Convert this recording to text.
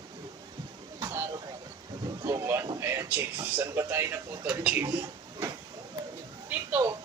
Sa room 1. Room 1? Ayan, Chief. Saan ba tayo naputol, Chief? Dito.